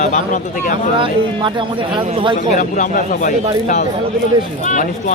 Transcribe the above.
বাম প্রান্ত থেকে আমরা এই মাঠে আমাদের খেলাধুলো হয় কম, আমরা সবাই বাড়ির মাঠে খেলাধুলো বেশি। 1-1।